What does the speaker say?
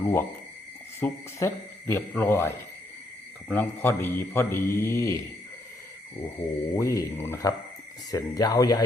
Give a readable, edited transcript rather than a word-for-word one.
ลวกสุกเสร็จเรียบร้อย กำลังพอดีพอดี โอ้โห นู่นนะครับ เส้นยาวใหญ่